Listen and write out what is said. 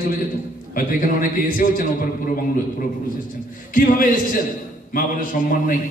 চলে যেত। হয়তো এখানে অনেকে এসেওছেন, ওপরে পুরো বাংলো পুরো পুরুষ এসছেন, কিভাবে এসছেন? মা বোনের সম্মান নেই।